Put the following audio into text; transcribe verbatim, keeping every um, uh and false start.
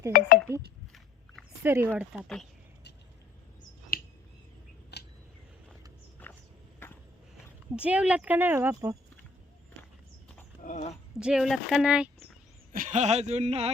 त्याच्यासाठी सरी वाढतात ते. जेवलात का नाही हो बापू? जेवलात का नाही? अजून नाही.